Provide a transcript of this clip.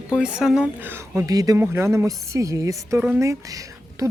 Написано. Обійдемо, глянемо з цієї сторони. Тут.